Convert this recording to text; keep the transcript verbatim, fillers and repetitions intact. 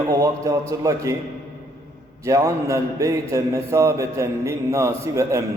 O vakti hatırla ki cealnel beyte mesabeten linnâsi ve emna.